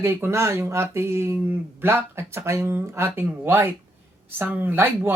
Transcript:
Ilagay ko na yung ating black at saka yung ating white. Isang live.